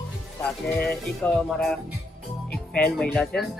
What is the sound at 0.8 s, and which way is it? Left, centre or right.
Speech, centre.